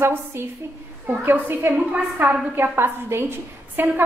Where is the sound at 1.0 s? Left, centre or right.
Right.